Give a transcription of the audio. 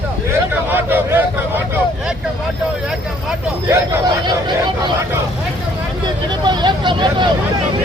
ஏற்க மாட்டோம், ஏற்க மாட்டோம், ஏற்க மாட்டோம், ஏற்க மாட்டோம், ஏற்க மாட்டோம், ஏற்க மாட்டோம். இந்தி திணிப்பை ஏற்க மாட்டோம்.